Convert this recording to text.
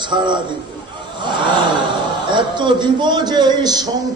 ছাড়া দিব, এত দিব যে এই।